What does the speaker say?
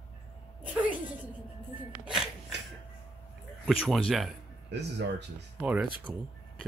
Which one's that? This is Arch's. Oh, that's cool.